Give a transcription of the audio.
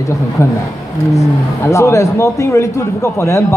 就很困难。 So there's nothing really too difficult for them.